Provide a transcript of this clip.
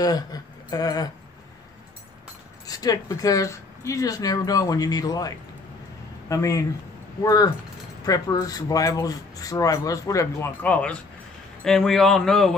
Stick because you just never know when you need a light. I mean, we're preppers, survivalists, whatever you want to call us, and we all know.